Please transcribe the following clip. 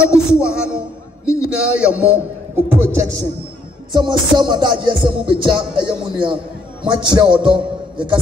Agu so wɔ ha no, ne nyinaa yɛ mo projection. Sɛ mo asɛ mo adagyeɛ sɛ mo bɛgya ɛyɛ mo nua, mo akyerɛ ɔdɔ. Yɛka.